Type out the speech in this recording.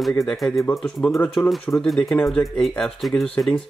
আপনাদেরকে দেখাই দেবো। তো বন্ধুরা চলুন শুরুতে দেখে নেওয়া যাক এই অ্যাপসটির কিছু সেটিংস।